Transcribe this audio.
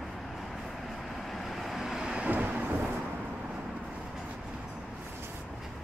(no speech)